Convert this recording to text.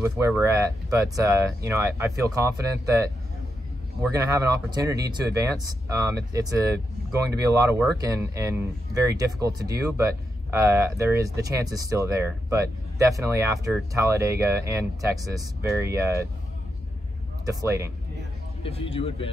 With where we're at, but you know, I feel confident that we're going to have an opportunity to advance. It's going to be a lot of work and very difficult to do, but the chance is still there. But definitely after Talladega and Texas, very deflating. If you do advance,